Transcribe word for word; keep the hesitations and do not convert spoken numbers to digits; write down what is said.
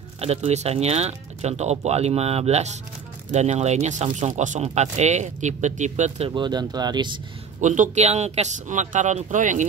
Ada tulisannya, contoh Oppo A lima belas dan yang lainnya Samsung nol empat E, tipe-tipe terbaru dan terlaris. Untuk yang case Macaron Pro yang ini.